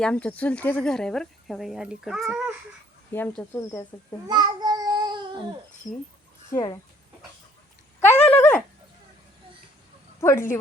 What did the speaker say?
हे आमच्या चुलत्याचं घर आहे बरं का, ह्या बाई अलीकडचं. हे आमच्या चुलत्याचं घर आहे. आणि ही शेळ्या. काय झालं ग? पडली.